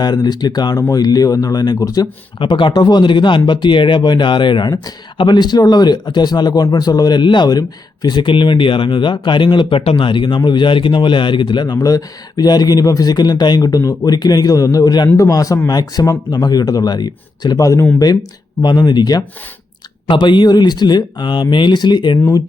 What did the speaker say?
ലിസ്റ്റിൽ കാണുമോ ഇല്ലയോ എന്നുള്ളതിനെക്കുറിച്ച്. അപ്പോൾ കട്ട് ഓഫ് വന്നിരിക്കുന്നത് 57.67 ആണ്. അപ്പോൾ ലിസ്റ്റിലുള്ളവർ, അത്യാവശ്യം നല്ല കോൺഫിഡൻസ് ഉള്ളവരെല്ലാവരും ഫിസിക്കലിന് വേണ്ടി ഇറങ്ങുക. കാര്യങ്ങൾ പെട്ടെന്നായിരിക്കും, നമ്മൾ വിചാരിക്കുന്ന പോലെ ആയിരിക്കത്തില്ല. നമ്മൾ വിചാരിക്കും ഇനിയിപ്പം ഫിസിക്കലിന് ടൈം കിട്ടുന്നു. ഒരിക്കലും എനിക്ക് തോന്നുന്നു ഒരു 2 മാസം മാക്സിമം നമുക്ക് കിട്ടത്തുള്ളായിരിക്കും. ചിലപ്പോൾ അതിനു മുമ്പേയും വന്നെന്നിരിക്കാം. അപ്പോൾ ഈ ഒരു ലിസ്റ്റിൽ മെയിൻ ലിസ്റ്റിൽ 800.